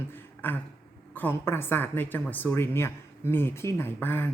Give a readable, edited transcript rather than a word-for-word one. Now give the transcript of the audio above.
ของปราสาทในจังหวัดสุรินทร์เนี่ยมีที่ไหนบ้าง